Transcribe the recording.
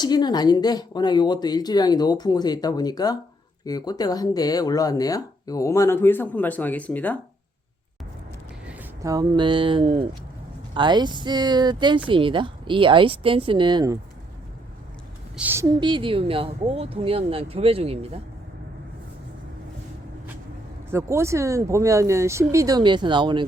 시기는 아닌데 워낙 요것도 일조량이 높은 곳에 있다 보니까 꽃대가 한 대 올라왔네요. 이거 5만원 동일 상품 발송하겠습니다. 다음은 아이스 댄스입니다. 이 아이스 댄스는 심비디움하고 동양란 교배종입니다. 그래서 꽃은 보면은 심비디움에서 나오는